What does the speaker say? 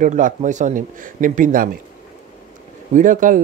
ఆత్మవిశ్వాసం నింపిందామె. Video call.